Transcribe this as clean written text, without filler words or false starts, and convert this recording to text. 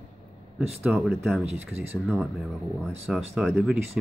Let's start with the damages because it's a nightmare otherwise. So I started a really